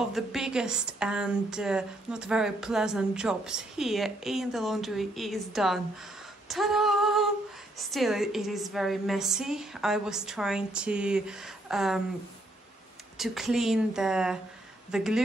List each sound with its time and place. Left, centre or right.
0.1 s a woman's voice: centre
13.2 s a woman's voice: centre